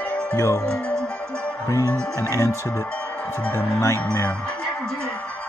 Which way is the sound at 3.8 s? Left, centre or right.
Left.